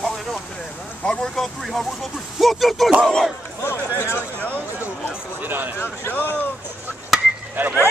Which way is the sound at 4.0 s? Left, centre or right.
Left.